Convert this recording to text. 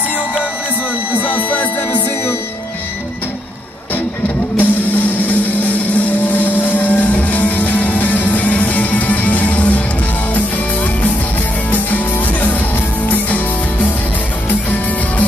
See you going for this one. This is our first ever single.